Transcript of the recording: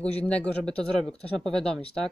Kogoś innego, żeby to zrobił. Ktoś ma powiadomić, tak?